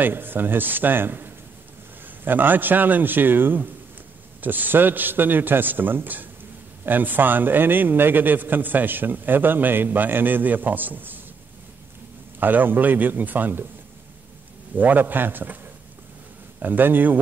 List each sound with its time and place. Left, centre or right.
0.0 s a man's voice: right
12.4 s a man's voice: right
14.8 s a man's voice: right
16.6 s a man's voice: right